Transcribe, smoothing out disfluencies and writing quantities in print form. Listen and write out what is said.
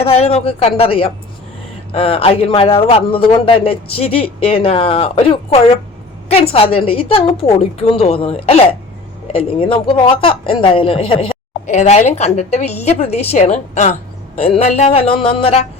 ഏതായാലും നമുക്ക് കണ്ടറിയാം. അഖിൽ മാരാർ വന്നത് കൊണ്ട് തന്നെ ഇച്ചിരി ഒരു കുഴക്കാൻ സാധ്യതയുണ്ട്. ഇതങ്ങ് പൊളിക്കും തോന്നുന്നു അല്ലേ? അല്ലെങ്കിൽ നമുക്ക് നോക്കാം. എന്തായാലും കണ്ടിട്ട് വലിയ പ്രതീക്ഷയാണ്. നല്ല നല്ല ഒന്നൊന്നര.